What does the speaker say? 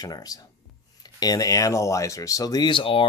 And analyzers. So these are